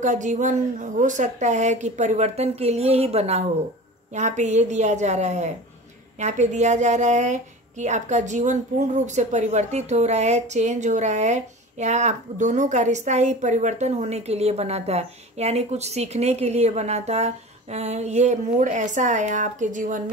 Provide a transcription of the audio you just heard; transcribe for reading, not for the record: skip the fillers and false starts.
का जीवन हो सकता है कि परिवर्तन के लिए ही बना हो। यहाँ पे ये दिया जा रहा है, यहाँ पे दिया जा रहा है कि आपका जीवन पूर्ण रूप से परिवर्तित हो रहा है, चेंज हो रहा है, या आप दोनों का रिश्ता ही परिवर्तन होने के लिए बना था, यानी कुछ सीखने के लिए बना था। ये मोड़ ऐसा आया आपके जीवन में।